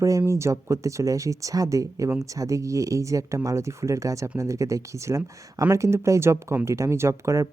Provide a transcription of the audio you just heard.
পরে আমি জব করতে চলে আসি ছাদে, এবং ছাদে গিয়ে এই যে একটা মালতী ফুলের গাছ আপনাদেরকে দেখিয়েছিলাম, আমার কিন্তু প্রায় জব কমপ্লিট। আমি জব করার।